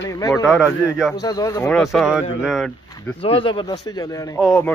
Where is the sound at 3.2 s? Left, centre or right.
Left.